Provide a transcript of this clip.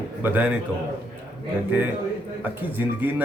બધાને કહું, કારણ કે આખી જિંદગીના.